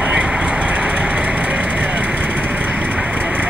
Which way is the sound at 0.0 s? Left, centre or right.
Right.